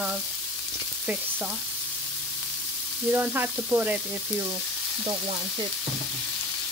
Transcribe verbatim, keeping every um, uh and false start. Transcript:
Fish sauce. You don't have to put it if you don't want it.